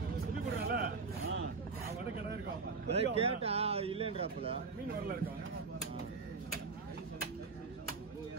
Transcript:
சொல்லி போடுறால அவங்ககிட்ட கேட்டா இருக்கான். கேட்டா இல்லைன்றாப்புல. மீன் வரல இருக்கான்.